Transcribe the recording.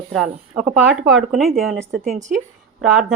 ఒక పాట పాడుకుని దేవుని స్తుతించి ప్రార్థన.